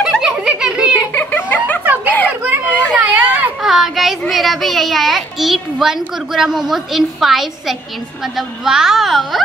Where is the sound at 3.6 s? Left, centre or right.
Centre.